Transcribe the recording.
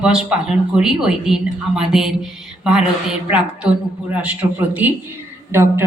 দিবস পালন করি। ওই দিন আমাদের ভারতের প্রাক্তন উপরাষ্ট্রপতি ডক্টর।